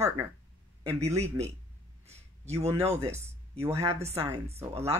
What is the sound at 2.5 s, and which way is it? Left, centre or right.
Speech, centre.